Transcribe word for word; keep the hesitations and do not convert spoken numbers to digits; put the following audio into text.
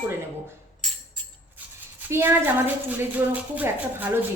করে নেব। পেঁয়াজ আমাদের চুলের জন্য খুব একটা ভালো জিনিস।